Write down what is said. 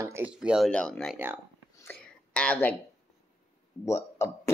HBO alone right now. I have like, what, a